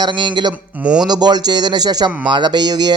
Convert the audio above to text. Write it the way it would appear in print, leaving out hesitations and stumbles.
ഇറങ്ങിയെങ്കിലും 3 ball ചെയ്തതിനു ശേഷം മഴ പെയ്യുകയായിരുന്നു.